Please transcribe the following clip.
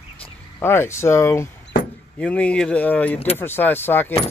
Alright, so you need your different size sockets.